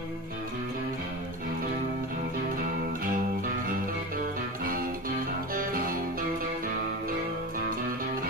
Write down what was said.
(no speech)